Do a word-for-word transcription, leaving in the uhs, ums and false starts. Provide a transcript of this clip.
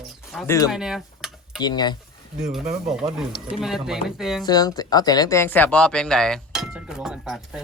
ดื่ม กินไง ดื่มทำไมไม่บอกว่าดื่ม ที่มันเตงเตง เสื่องเอาแต่เรื่องเตงแสบบอเป็นไง ฉันก็ลงกันปาดใส่